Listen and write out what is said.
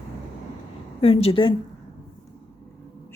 Önceden.